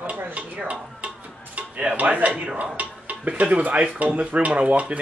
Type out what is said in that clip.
I'll turn the heater on. Yeah, why is that heater on? Because it was ice cold in this room when I walked in.